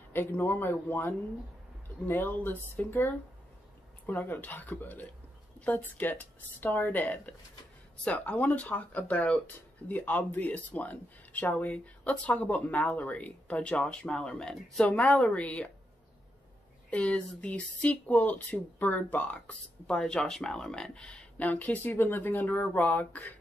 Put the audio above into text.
Ignore my one nailless finger. We're not going to talk about it. Let's get started. So I want to talk about the obvious one, shall we? Let's talk about Mallory by Josh Malerman. So Mallory is the sequel to Bird Box by Josh Malerman. Now, in case you've been living under a rock,